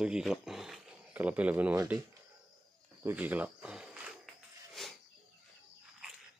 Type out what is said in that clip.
தூக்கிக்கலாம். கலப்பையில் வேணும் மாட்டி தூக்கிக்கலாம்.